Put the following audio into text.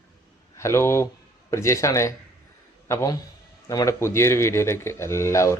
Hello, ബ്രിജേഷാണേ. അപ്പം നമ്മുടെ പുതിയൊരു വീഡിയോയിലേക്ക് എല്ലാവർക്കും.